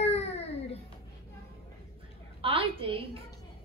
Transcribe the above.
I think.